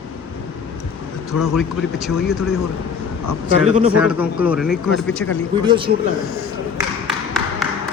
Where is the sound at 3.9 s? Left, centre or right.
Centre.